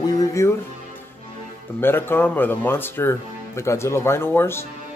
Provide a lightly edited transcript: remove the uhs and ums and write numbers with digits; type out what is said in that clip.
We reviewed the Medicom or the Monster, the Godzilla Vinyl Wars.